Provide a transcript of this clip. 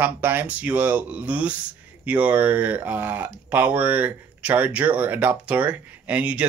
Sometimes you will lose your power charger or adapter, and you just